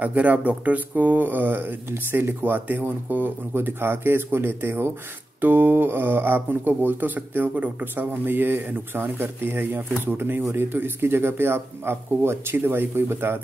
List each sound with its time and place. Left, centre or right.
0.0 s speech: right